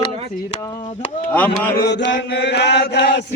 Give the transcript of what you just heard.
আমার ধন রাধা।